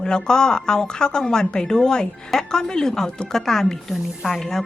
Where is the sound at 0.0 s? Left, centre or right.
Centre.